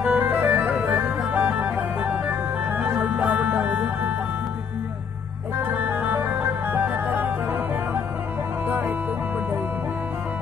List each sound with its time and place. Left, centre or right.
0.0 s music: right
5.6 s music: right
8.6 s music: right